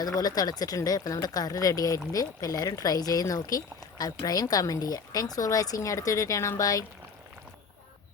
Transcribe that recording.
അതുപോലെ തിളച്ചിട്ടുണ്ട്. അപ്പോൾ നമ്മുടെ കറി റെഡി ആയിട്ടുണ്ട്. അപ്പോൾ എല്ലാവരും ട്രൈ ചെയ്ത് നോക്കി അഭിപ്രായം കമൻറ്റ് ചെയ്യുക. Thanks for watching. അടുത്ത വീഡിയോ കാണാം. ബൈ.